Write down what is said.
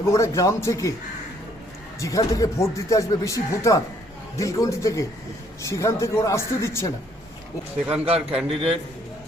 এবং ওরা গ্রাম থেকে যেখান থেকে ভোট দিতে আসবে বেশি ভোটার দিলকন্ঠি থেকে, সেখান থেকে ওরা আসতে দিচ্ছে না। সেখানকার ক্যান্ডিডেট।